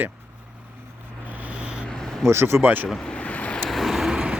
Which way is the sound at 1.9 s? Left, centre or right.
Centre.